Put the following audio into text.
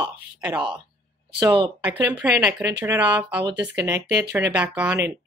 Off at all. So I couldn't print, I couldn't turn it off. I would disconnect it, turn it back on, and